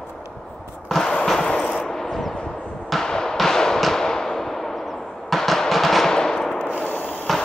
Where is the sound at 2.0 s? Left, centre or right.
Centre.